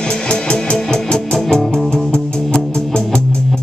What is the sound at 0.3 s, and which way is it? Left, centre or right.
Music, left.